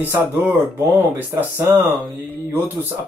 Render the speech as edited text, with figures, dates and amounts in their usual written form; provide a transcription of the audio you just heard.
Condensador, bomba, extração e outros.